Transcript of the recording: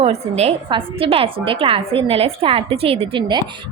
കോഴ്സിന്റെ ഫസ്റ്റ് ബാച്ചിന്റെ ക്ലാസ് ഇന്നലെ സ്റ്റാർട്ട് ചെയ്തിട്ടുണ്ട്.